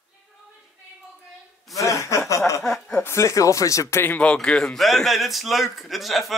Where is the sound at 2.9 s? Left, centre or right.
Left.